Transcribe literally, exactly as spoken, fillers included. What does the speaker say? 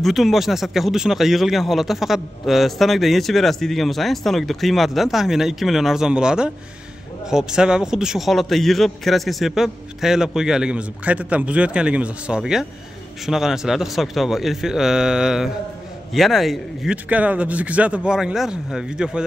Butun bosh насадка xuddi shunaqa yig'ilgan holatda faqat e, stanokdan yechib berasiz deydigan bo'lsangiz, stanokni qiymatidan taxminan ikki million arzon bo'ladi. Xo'p, sababi xuddi shu holatda yig'ib, kraska sepib, tayyorlab qo'yganligimiz, qaytadan buzayotganligimiz hisobiga shunaqa narsalarni hisob kitobi bor. E, yana YouTube kanalida bizni kuzatib boringlar. Video foyda.